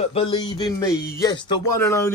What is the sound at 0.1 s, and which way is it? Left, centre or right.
Speech, centre.